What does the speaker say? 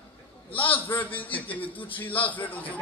Last verse means it can be two, three, last verse also.